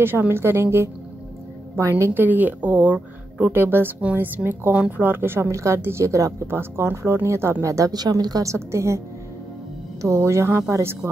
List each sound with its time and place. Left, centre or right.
0.0 s a woman's voice: right
2.1 s speech: right
3.5 s a woman's voice: right
6.5 s speech: right
7.6 s a woman's voice: right
8.5 s a woman's voice: right
10.0 s speech: right